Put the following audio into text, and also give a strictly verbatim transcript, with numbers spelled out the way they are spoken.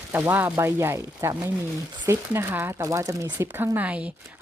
แต่ว่าใบใหญ่จะไม่มีซิปนะคะ แต่ว่าจะมีซิปข้างใน